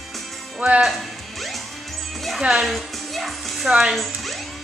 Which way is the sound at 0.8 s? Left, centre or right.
Centre.